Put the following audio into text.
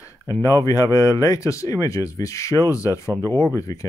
And now we have a latest images which shows that from the orbit we can